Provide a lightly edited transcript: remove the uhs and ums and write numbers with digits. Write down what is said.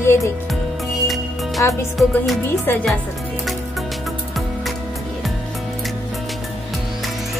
ये देखिए, आप इसको कहीं भी सजा सकते हैं।